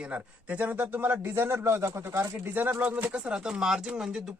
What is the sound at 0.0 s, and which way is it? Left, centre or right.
A man's voice, right.